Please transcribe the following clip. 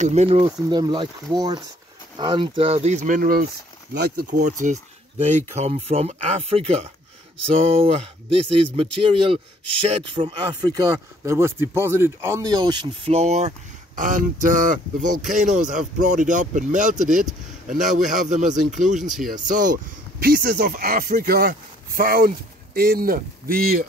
Minerals in them like quartz, and these minerals, like the quartzes, they come from Africa. So this is material shed from Africa that was deposited on the ocean floor, and the volcanoes have brought it up and melted it, and now we have them as inclusions here. So pieces of Africa found in the